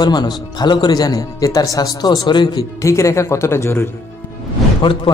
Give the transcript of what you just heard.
মানুষ ভালো করে জানে যে তার স্বাস্থ্য ও শরীরকে ঠিক রাখা কতটা জরুরি। ফোর্থ।